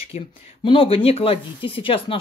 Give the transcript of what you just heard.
Много не кладите. Сейчас